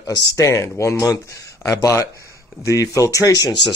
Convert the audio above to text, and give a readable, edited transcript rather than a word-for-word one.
a stand. 1 month I bought the filtration system.